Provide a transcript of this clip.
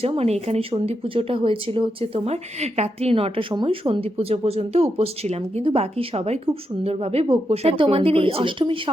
মানে এখানে সন্ধি পুজোটা হয়েছিল হচ্ছে তোমার রাত্রি 9টার সময়, সন্ধি পুজো পর্যন্ত উপোস ছিলাম, কিন্তু বাকি সবাই খুব সুন্দরভাবে ভোগ প্রসাদ তোমাদের এই অষ্টমীর।